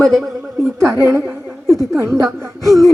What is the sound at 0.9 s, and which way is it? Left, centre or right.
Speech, right.